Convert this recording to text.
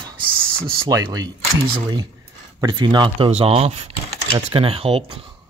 Slightly, easily. But if you knock those off, that's going to help.